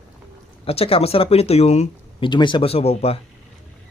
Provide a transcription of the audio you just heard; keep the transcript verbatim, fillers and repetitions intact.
At saka masarap po nito yung medyo may sabaw-sabaw pa.